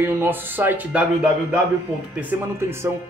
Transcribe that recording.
No nosso site www.tcmanutencao.